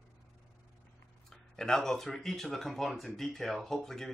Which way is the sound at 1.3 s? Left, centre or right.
Centre.